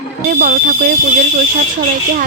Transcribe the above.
বড় ঠাকুরের পুজোর প্রসাদ সবাইকে।